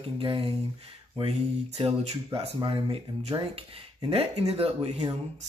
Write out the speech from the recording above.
Game where he tell the truth about somebody and make them drink. And that ended up with him.